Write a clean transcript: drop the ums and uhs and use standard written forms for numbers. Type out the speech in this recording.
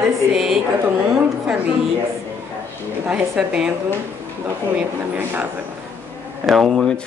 Agradecer que eu estou muito feliz em estar recebendo o documento da minha casa agora. É um momento.